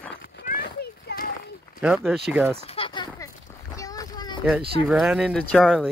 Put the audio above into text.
Yep, there she goes. Yeah, she ran into Charlie.